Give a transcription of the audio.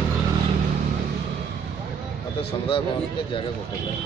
ಮತ್ತು ಸಮುದಾಯ ಭವನಕ್ಕೆ ಜಾಗ ಕೊಟ್ಟಿಲ್ಲ.